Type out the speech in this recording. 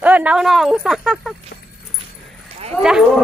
เอิ้นเอาน้อง จ้ะ